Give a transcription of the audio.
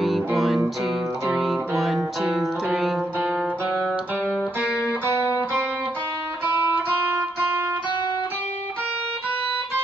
1, 2, 3, 1, 2, 3.